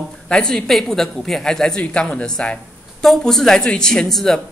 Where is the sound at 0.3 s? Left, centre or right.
Centre.